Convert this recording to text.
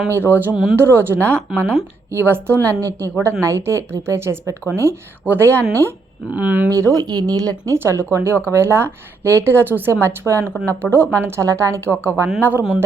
ఈ రోజు ముందు రోజున మనం ఈ వస్తువులన్నింటినీ కూడా నైటే ప్రిపేర్ చేసి పెట్టుకొని ఉదయాన్నే మీరు ఈ నీళ్ళని చల్లుకోండి. ఒకవేళ లేటుగా చూసే మర్చిపోయి అనుకున్నప్పుడు మనం చల్లటానికి ఒక 1 అవర్ ముందు.